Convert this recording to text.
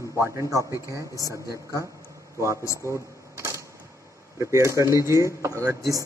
Important topic है इस subject का, तो आप इसको प्रिपेयर कर लीजिए। अगर जिस